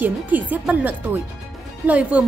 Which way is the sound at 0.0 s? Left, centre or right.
Right.